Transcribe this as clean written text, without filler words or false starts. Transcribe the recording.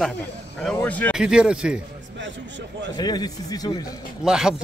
مرحبا. كي داير سي؟ تحياتي السي الزيتوني. الله يحفظك.